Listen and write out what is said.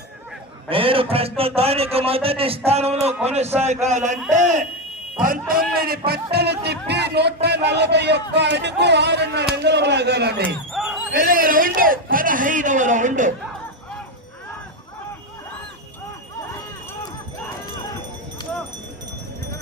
మీరు ప్రస్తుతానికి మొదటి స్థానంలో కొనసాగాలంటే 19 పట్టలు తిప్పి 141 అడుగు 6.5 అంగుళం లాగాలండి. ఐదవ రౌండ్, 15వ రౌండ్.